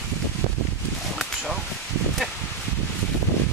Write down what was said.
Oh, zo.